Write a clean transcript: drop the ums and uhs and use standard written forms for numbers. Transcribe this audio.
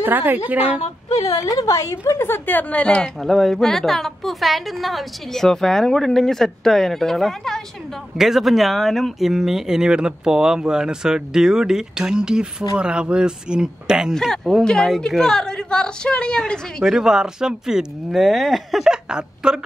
എത്ര കഴിക്കണേ? നല്ലൊരു വൈബ് ഉണ്ട് സത്യം പറഞ്ഞാലേ. നല്ല വൈബ് ഉണ്ട്. തണുപ്പ്, ഫാൻ ഒന്നും ആവശ്യമില്ല. സോ ഫാനും കൂടി ഉണ്ടെങ്കിൽ സെറ്റ് ആയേനെ കേട്ടോ ഞങ്ങളെ. ഗൈസ്, അപ്പൊ ഞാനും ഇമ്മി ഇനി ഇവിടുന്ന് പോവാൻ പോവാണ്. So duty 24 hours in tent. Oh my God, ഒരു വർഷം വേണമെങ്കിൽ അവിടെ ജീവിക്കും. ഒരു വർഷം പിന്നെ അത്രക്ക്.